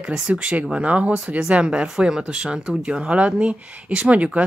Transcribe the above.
Szükség van ahhoz, hogy az ember folyamatosan tudjon haladni, és mondjuk azt,